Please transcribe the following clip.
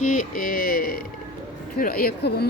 Tür ayakkabımız.